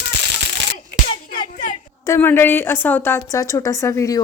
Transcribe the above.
तर मंडळी, असा होता आजचा छोटासा व्हिडिओ.